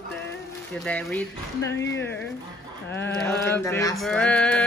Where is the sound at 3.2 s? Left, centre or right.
Centre.